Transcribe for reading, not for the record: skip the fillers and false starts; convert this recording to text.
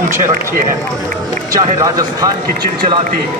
मूछें रखी हैं, चाहे राजस्थान की चिलचिलाती।